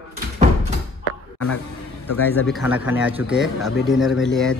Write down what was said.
खाना तो गाइस अभी खाना खाने आ चुके हैं। अभी डिनर में लिया है।